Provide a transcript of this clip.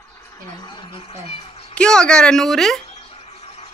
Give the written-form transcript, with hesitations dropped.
क्या हो गया रे नूर?